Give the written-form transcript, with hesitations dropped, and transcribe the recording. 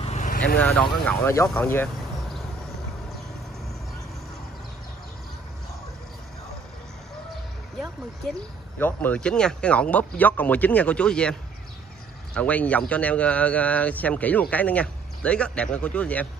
Em đo cái ngọn giót còn nhiêu em? Giót 19. Giót 19 nha, cái ngọn bóp giót còn 19 nha cô chú chị em. Quay vòng cho anh em xem kỹ luôn cái nữa nha. Đế rất đẹp nha cô chú chị em.